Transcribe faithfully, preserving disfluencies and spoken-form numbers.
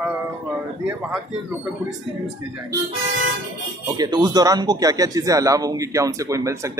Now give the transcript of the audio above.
लिए वहाँ के local police ही use किए जाएंगे। ओके, तो उस दौरान उनको क्या क्या चीज़ें अलाउ होंगी, क्या उनसे कोई मिल सकता?